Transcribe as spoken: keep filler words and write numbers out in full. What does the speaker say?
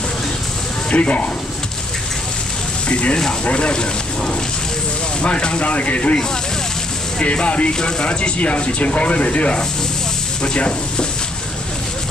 腿骨，品源厂佛跳墙，麦当当的鸡腿，鸡肉米糕，敢若这四项一千块买袂著啊，不食。